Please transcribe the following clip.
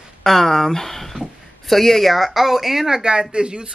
So yeah, y'all. Oh, and I got this YouTube.